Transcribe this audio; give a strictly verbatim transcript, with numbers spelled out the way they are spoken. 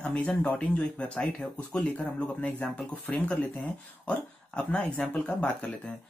Amazon dot in जो एक website है उसको लेकर हम लोग अपने एग्जाम्पल को फ्रेम कर लेते हैं और अपना एग्जाम्पल का बात कर लेते हैं।